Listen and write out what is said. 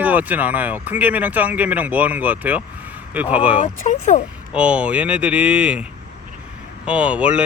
것 같진 않아요. 큰 개미랑 작은 개미랑 뭐 하는 것 같아요? 여기 봐봐요. 청소. 얘네들이 원래.